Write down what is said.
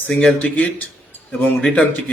Single ticket এবং return ticket.